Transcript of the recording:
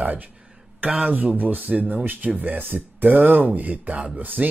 Caso você não estivesse tão irritado assim,